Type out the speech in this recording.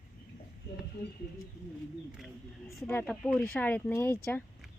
सध्या आता पोरी शाळेत नाही यायच्या.